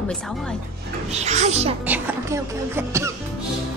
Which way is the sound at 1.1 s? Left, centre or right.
Right.